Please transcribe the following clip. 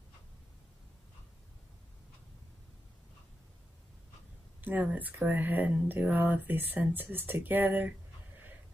Now let's go ahead and do all of these senses together.